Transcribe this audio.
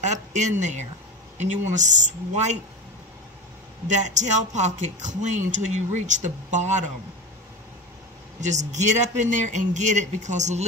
Up in there. And you want to swipe that tail pocket clean till you reach the bottom. Just get up in there and get it, because